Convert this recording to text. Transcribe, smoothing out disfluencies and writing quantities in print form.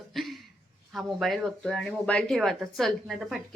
हा मोबाईल बघतोय आणि मोबाईल ठेवा आता, चल, नाही तर फटके.